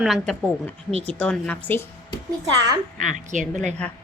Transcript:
ำลังจะปลูกน่ะมีกี่ต้นนับสิ มีสาม อ่ะ เขียนไปเลยค่ะ